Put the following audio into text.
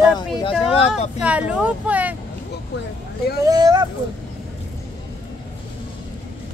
Papito, Ya se va, papito. Salud, pues. Salud, pues. Ya se va, pues.